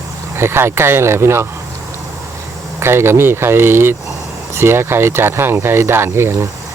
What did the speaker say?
คล้ายๆไก่นั่นแหละพี่น้อง ไก่ก็มีไข่เสียไข่จาดห้างไข่ด่านคือกันนะ